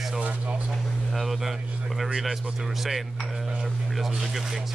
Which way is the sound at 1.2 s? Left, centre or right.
Centre.